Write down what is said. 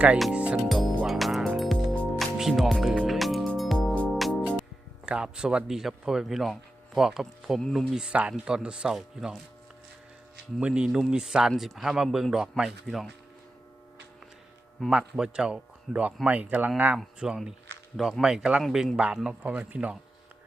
ก่สันดอกหว่า พี่น้องเอ๋ย กราบสวัสดีครับพ่อแม่พี่น้องพ่อกับผมหนุ่มอีสานตอนเช้าพี่น้อง มื้อนี้หนุ่มอีสานสิพามาเบิ่งดอกไม้พี่น้อง มักบ่เจ้าดอกไม้กำลังงามช่วงนี้ ดอกไม้กำลังเบ่งบานเนาะพ่อแม่พี่น้อง